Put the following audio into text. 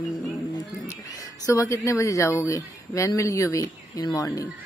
सुबह कितने बजे जाओगे? When will you wake in morning?